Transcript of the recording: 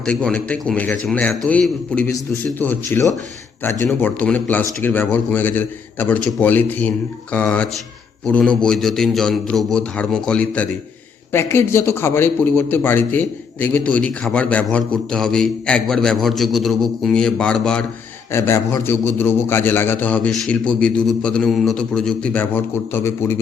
দেখবে অনেকটাই কমে গেছে, মানে এতই পরিবেশ দূষিত হচ্ছিল, তার জন্য বর্তমানে প্লাস্টিকের ব্যবহার কমে গেছে। তারপর হচ্ছে পলিথিন, কাঁচ, পুরনো বৈদ্যুতিন দ্রব্য, থার্মোকল ইত্যাদি। প্যাকেটজাত খাবারের পরিবর্তে বাড়িতে দেখবে তৈরি খাবার ব্যবহার করতে হবে। একবার ব্যবহারযোগ্য দ্রব্য কমিয়ে বারবার ব্যবহারযোগ্য দ্রব্য কাজে লাগাতে হবে। শিল্প বিদ্যুৎ উৎপাদনে উন্নত প্রযুক্তি ব্যবহার করতে হবে। পরিবেশ।